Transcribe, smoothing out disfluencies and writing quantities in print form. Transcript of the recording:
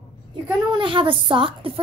You're going to want to have a sock. The